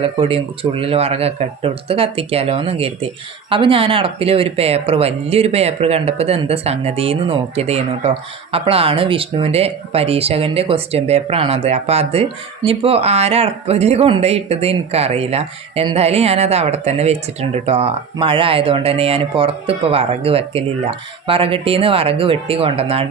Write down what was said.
കൊടിയും ചുള്ളിൽ വിറകൊക്കെ ഇട്ട് കൊടുത്ത് കത്തിക്കാമല്ലോ എന്നും കരുതി. അപ്പോൾ ഞാൻ അടപ്പിൽ ഒരു പേപ്പർ, വലിയൊരു പേപ്പർ കണ്ടപ്പോൾ ഇതെന്താ സംഗതിയെന്ന് നോക്കിയതേനു കേട്ടോ. അപ്പോഴാണ് വിഷ്ണുവിന്റെ പരീക്ഷകന്റെ ക്വസ്റ്റ്യൻ പേപ്പറാണത്. അപ്പോൾ അത് ഇനിയിപ്പോൾ ആരാ അടപ്പിൽ കൊണ്ടുപോയിട്ടത് എനിക്കറിയില്ല. എന്തായാലും ഞാനത് അവിടെ തന്നെ വെച്ചിട്ടുണ്ട് കേട്ടോ. മഴ ആയതുകൊണ്ട് തന്നെ ഞാൻ പുറത്തിപ്പോൾ വിറക് വെക്കലില്ല. വിറകെട്ടിന്ന് വിറക് വെട്ടി കൊണ്ടുവന്നാൽ.